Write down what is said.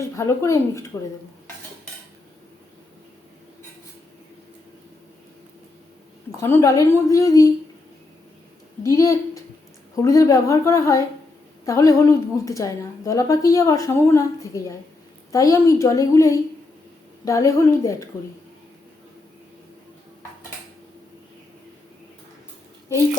ভালো করে মিক্সড করে দেবো। ঘন ডালের মধ্যে যদি ডিরেক্ট হলুদের ব্যবহার করা হয় তাহলে হলুদ গুলতে চায় না, দলা পাকিয়ে যাওয়ার সম্ভাবনা থেকে যায়। তাই আমি জলে গুলেই ডালে হলুদ অ্যাড করি। এই।